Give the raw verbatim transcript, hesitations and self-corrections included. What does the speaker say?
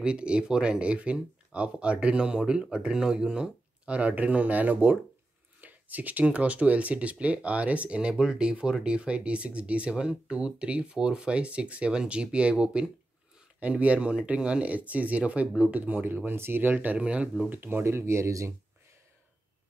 With A four and A pin of Arduino module, Arduino Uno or Arduino Nano board. sixteen cross two L C display, R S enable D four, D five, D six, D seven, two, three, four, five, six, seven G P I O pin, and we are monitoring on H C zero five Bluetooth module, one serial terminal Bluetooth module we are using.